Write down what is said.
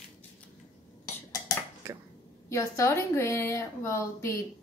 Go. Your third ingredient will be